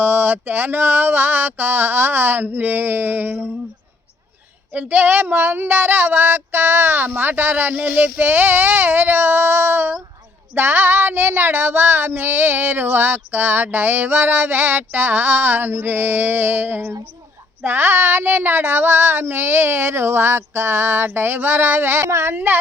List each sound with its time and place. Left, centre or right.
0.0 s speech: right
4.7 s speech: right